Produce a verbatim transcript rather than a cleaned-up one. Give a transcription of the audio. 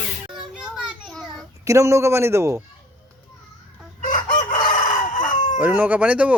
কিরম নৌকা বানিয়ে দেবো? ওই নৌকা বানিয়ে দেবো।